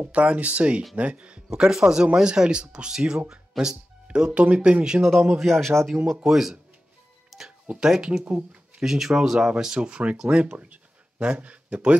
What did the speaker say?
Montar nisso aí, né? Eu quero fazer o mais realista possível, mas eu tô me permitindo a dar uma viajada em uma coisa. O técnico que a gente vai usar vai ser o Frank Lampard, né? Depois